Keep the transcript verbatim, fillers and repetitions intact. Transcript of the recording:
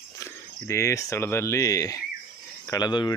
ಇದೇ ಸ್ಥಳದಲ್ಲಿ ಕಳೆದ.